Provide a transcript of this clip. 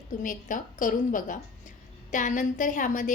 तुम्ही एकदा करून बघा. त्यानंतर ह्यामध्ये.